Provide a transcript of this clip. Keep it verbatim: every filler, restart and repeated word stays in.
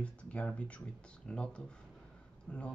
Garbage with lot of lot.